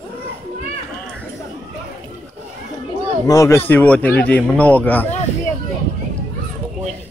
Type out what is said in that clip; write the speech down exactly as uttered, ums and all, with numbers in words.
Много сегодня людей, много.